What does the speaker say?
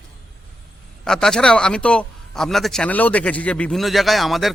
আর তাছাড়া আমি তো আপনাদের চ্যানেলেও দেখেছি যে বিভিন্ন জায়গায় আমাদের।